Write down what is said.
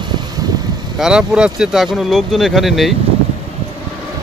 কারা পোড়াচ্ছে তা কোনো লোকজন এখানে নেই।